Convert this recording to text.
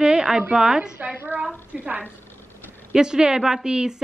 Today I bought diaper off 2 times. Yesterday I bought the